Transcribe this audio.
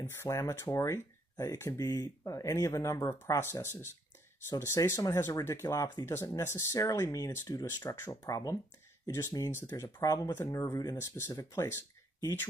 Inflammatory. It can be any of a number of processes. So to say someone has a radiculopathy doesn't necessarily mean it's due to a structural problem. It just means that there's a problem with a nerve root in a specific place. Each